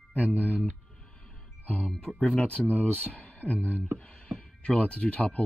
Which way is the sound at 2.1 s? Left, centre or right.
Left.